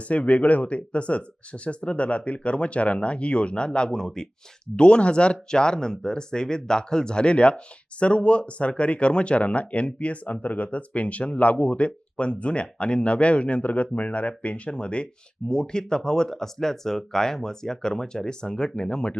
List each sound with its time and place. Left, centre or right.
0.1 s speech: left; by 4.3 s centre
4.8 s speech: left